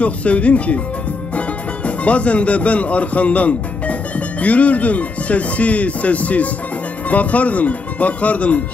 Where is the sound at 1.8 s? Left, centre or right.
Left.